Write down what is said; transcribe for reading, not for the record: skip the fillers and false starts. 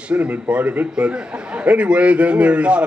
Cinnamon part of it, but anyway, then there's...